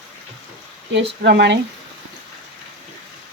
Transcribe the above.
Test પ્રમાણે.